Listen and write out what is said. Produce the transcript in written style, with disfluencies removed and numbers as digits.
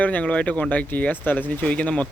ഞങ്ങളുമായിട്ട് contact ചെയ്യുക. സ്ഥലത്തിന് ചോദിക്കുന്ന മൊത്തം